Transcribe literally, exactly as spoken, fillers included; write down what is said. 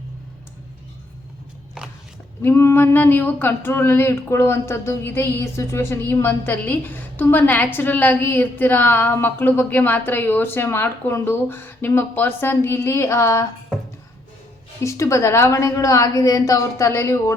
ನಿಮ್ಮನ್ನು ನೀವು ಕಂಟ್ರೋಲಲ್ಲಿ ಇಟ್ಕೊಳ್ಳುವಂಥದ್ದು ಇದೆ ಈ ಸಿಚುವೇಶನ್. ಈ ಮಂತಲ್ಲಿ ತುಂಬ ನ್ಯಾಚುರಲ್ ಆಗಿ ಇರ್ತೀರಾ. ಮಕ್ಕಳ ಬಗ್ಗೆ ಮಾತ್ರ ಯೋಚನೆ ಮಾಡಿಕೊಂಡು ನಿಮ್ಮ ಪರ್ಸನ್ ಇಲ್ಲಿ ಇಷ್ಟು ಬದಲಾವಣೆಗಳು ಆಗಿದೆ ಅಂತ ಅವ್ರ ತಲೆಯಲ್ಲಿ.